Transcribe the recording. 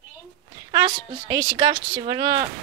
Аз сега ще се върна.